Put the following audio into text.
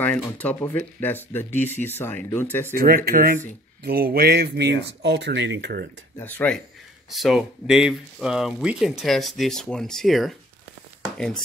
Sign on top of it, that's the DC sign. Don't test it on the Direct current, AC. the little wave means alternating current. That's right. So Dave, we can test these ones here and